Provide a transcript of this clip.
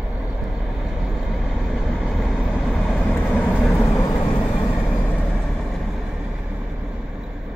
(no speech)